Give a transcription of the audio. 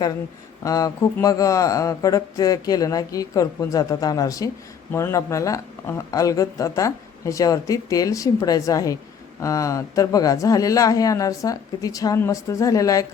कारण खूप मग कडक केलं ना की करपून जातात अनारसे, म्हणून आपल्याला अलगद आता ह्याच्यावरती तेल शिंपडायचं आहे. तर बघा झालेला आहे अनारसा, किती छान मस्त झालेला आहे.